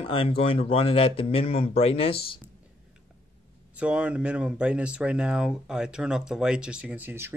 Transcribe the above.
I'm going to run it at the minimum brightness. So on the minimum brightness right now. I turn off the light just so you can see the screen.